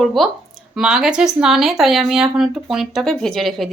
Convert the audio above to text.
করব। মা গেছে স্নানে, তাই আমি এখন একটু পনিরটাকে ভেজে রেখে দিই।